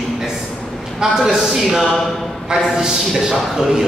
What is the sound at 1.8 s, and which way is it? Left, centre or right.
Speech, centre.